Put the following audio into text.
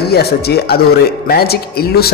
அசைச்சு அது ஒரு magic illusion.